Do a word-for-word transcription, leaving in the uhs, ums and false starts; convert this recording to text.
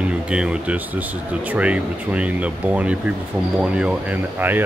Again with this, this is the trade between the Borneo people from Borneo and the